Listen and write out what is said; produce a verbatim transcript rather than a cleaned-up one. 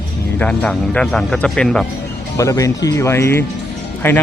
นี่ด้านหลังด้านหลังก็จะเป็นแบบบริเวณที่ไว้ ให้นั่ง